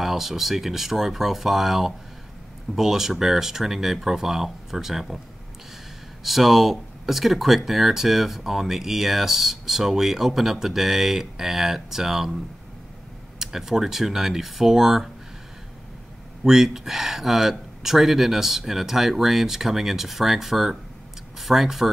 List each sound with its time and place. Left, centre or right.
0.0 s speech: centre
6.2 s speech: centre
13.4 s speech: centre
16.4 s speech: centre